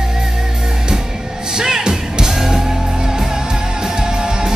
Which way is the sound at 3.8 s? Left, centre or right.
Right.